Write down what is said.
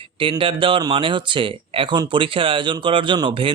Tender দেওয়ার মানে হচ্ছে এখন পরীক্ষার আয়োজন করার জন্য।